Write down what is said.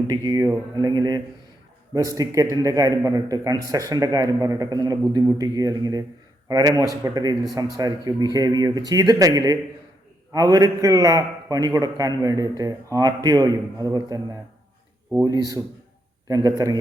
ബുദ്ധിമുട്ടിക്കുകയോ അല്ലെങ്കിൽ ബസ് ടിക്കറ്റിന്റെ കാര്യം പറഞ്ഞിട്ട് കൺസെഷന്റെ കാര്യം പറഞ്ഞിട്ടൊക്കെ നിങ്ങളെ ബുദ്ധിമുട്ടിക്കുകയോ അല്ലെങ്കിൽ വളരെ മോശപ്പെട്ട രീതിയിൽ സംസാരിക്കുകയോ ബിഹേവ് ചെയ്യുകയോ ഒക്കെ ചെയ്തിട്ടുണ്ടെങ്കിൽ അവർക്കുള്ള പണി കൊടുക്കാൻ വേണ്ടിയിട്ട് RTOയും അതുപോലെ തന്നെ പോലീസും രംഗത്തിറങ്ങി.